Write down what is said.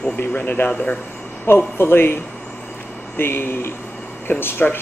Will be rented out there. Hopefully, the construction.